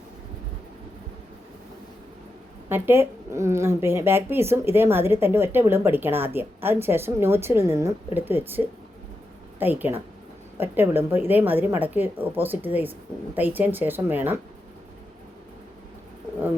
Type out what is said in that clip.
മറ്റേ പിന്നെ ബാക്ക് പീസും ഇതേമാതിരി തന്നെ ഒറ്റ വിളുമ്പ് അടിക്കണം ആദ്യം. അതിനുശേഷം നോച്ചിൽ നിന്നും എടുത്ത് വെച്ച് തയ്ക്കണം. ഒറ്റ വിളുമ്പ് ഇതേമാതിരി മടക്കി ഓപ്പോസിറ്റ് തയ്ച്ചതിന് ശേഷം വേണം.